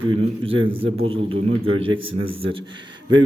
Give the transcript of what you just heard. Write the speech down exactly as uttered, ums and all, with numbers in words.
Büyünün üzerinizde bozulduğunu göreceksinizdir. Ve